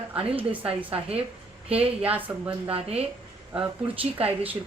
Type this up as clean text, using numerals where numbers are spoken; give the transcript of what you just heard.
अनिल देसाई साहेब हे या संबंधाने पुढची कायदेशीर.